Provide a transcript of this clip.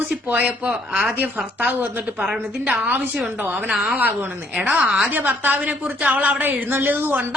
പോയപ്പോ ആദ്യ ഭർത്താവ് വന്നിട്ട് പറയണം, ഇതിന്റെ ആവശ്യമുണ്ടോ, അവൻ ആളാകുകയാണെന്ന്. എടാ, ആദ്യ ഭർത്താവിനെ കുറിച്ച് അവൾ അവിടെ എഴുന്നള്ളിയത് കൊണ്ടാ.